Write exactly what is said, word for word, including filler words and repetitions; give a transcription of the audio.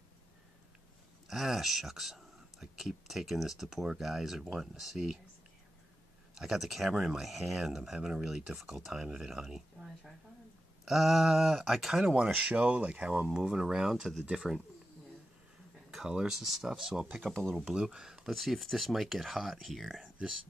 Ah, shucks. I keep taking this the poor guys are wanting to see. Where's the camera? I got the camera in my hand. I'm having a really difficult time of it, honey. Do you want a tripod? Uh, I kind of want to show like how I'm moving around to the different Yeah. Okay. colors and stuff. So I'll pick up a little blue. Let's see if this might get hot here. This